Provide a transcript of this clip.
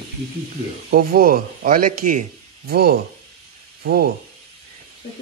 O que que é? Ô, vô, olha aqui. Vô, vô.